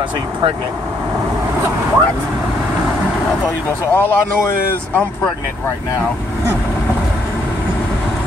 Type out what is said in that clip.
I say you pregnant. What? I thought you were gonna say, all I know is I'm pregnant right now.